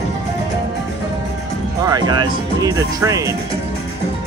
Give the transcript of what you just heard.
All right, guys, we need a train.